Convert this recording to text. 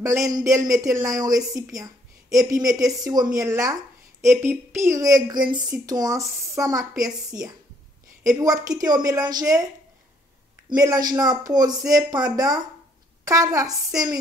Blende l, mete l nan yon resipyan. Epi mete siwo myèl la, epi pire grenn sitwon ansanm ak pèsi a. Epi w ap kite yo melanje, melanj lan poze pandan 4 a 5 minit.